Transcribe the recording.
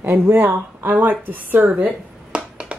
And now I like to serve it.